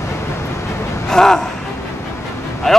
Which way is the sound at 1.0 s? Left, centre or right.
Centre.